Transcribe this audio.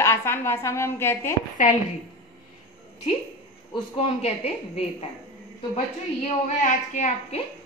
आसान भाषा में हम कहते हैं सैलरी, ठीक, उसको हम कहते हैं वेतन। तो बच्चों ये हो गए आज के आपके।